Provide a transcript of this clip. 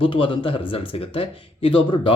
ಅದ್ಭುತವಾದಂತಹ ರಿಸಲ್ಟ್ ಸಿಗುತ್ತೆ. ಇದೊಬ್ಬರು.